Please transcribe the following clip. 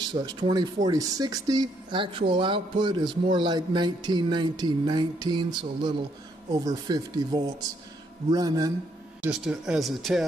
So that's 20, 40, 60. Actual output is more like 19, 19, 19, so a little over 50 volts running. Just as a test.